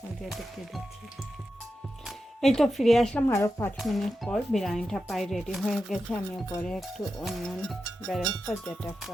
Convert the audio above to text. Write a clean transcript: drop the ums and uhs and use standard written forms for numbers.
দিয়ে ঢেকে দিচ্ছি। এই তো ফিরে আসলাম আরও 5 মিনিট পর। বিরিয়ানিটা প্রায় রেডি হয়ে গেছে। আমি উপরে একটু অনিয়ন বেরেস্তা যেটা।